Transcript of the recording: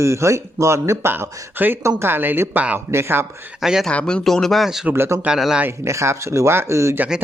เฮ้ยงอนหรือเปล่าเฮ้ยต้องการอะไรหรือเปล่านะครับอาจจะถามตรงๆเลยว่าสรุปแล้วต้องการอะไรนะครับหรือว่าอยากให้